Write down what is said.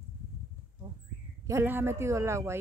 Oh, ya las ha metido al agua ahí.